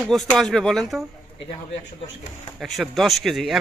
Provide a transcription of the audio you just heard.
গোস্ত আসবে বলেন তো? এটা হবে 110 কেজি। 110 কেজি।